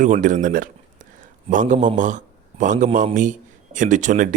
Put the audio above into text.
கொண்டிருந்தனர். வாங்க மாமா, வாங்க மாமி என்று சொன்ன.